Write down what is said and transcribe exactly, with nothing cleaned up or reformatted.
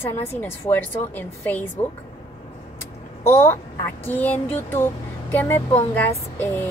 Sana Sin Esfuerzo en Facebook o aquí en YouTube que me pongas eh,